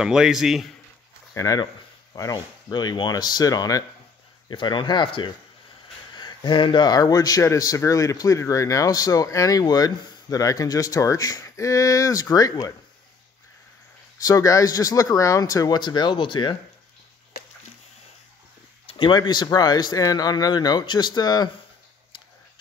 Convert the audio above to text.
I'm lazy and I don't really want to sit on it if I don't have to. And our woodshed is severely depleted right now, so any wood that I can just torch is great wood. So guys, just look around to what's available to you. You might be surprised. And on another note, just